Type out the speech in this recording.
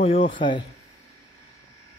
Ё хайр.